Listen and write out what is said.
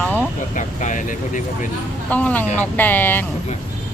พวกตับไตอะไรพวกนี้ก็เป็น ต้องรังนกแดง มาก